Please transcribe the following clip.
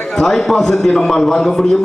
தாய்ப்பாசத்தை நம்மால் வாங்க முடியும்.